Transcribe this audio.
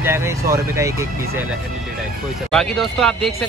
जाएगा। ये 100 रुपये का एक एक पीस है LED light कोई सब। बाकी दोस्तों आप देख सकते।